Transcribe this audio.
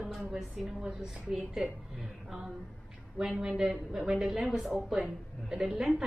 Was created when the land was open, the land.